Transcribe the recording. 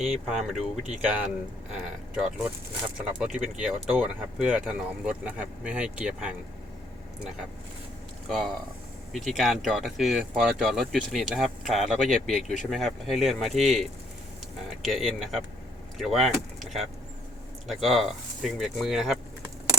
นี้พามาดูวิธีการ จอดรถนะครับสำหรับรถที่เป็นเกียร์ออโต้นะครับ เพื่อถนอมรถนะครับ ไม่ให้เกียร์พัง นะครับ ก็วิธีการจอดก็คือ พอเราจอดรถหยุดสนิทนะครับ ขาเราก็เหยียบเบรกอยู่ใช่ไหมครับ ให้เลื่อนมาที่ เกียร์ N นะครับเกียร์ว่างนะครับ แล้วก็ดึงเบรกมือนะครับ